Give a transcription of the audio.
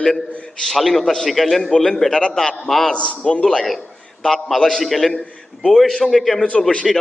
শালীনতা শিখাইলেন, বললেন বেটারা দাঁত মাজ, গন্ধ লাগে, দাঁত মাজা শিখাইলেন, বউয়ের সঙ্গে কেমনে চলবো সেইটা।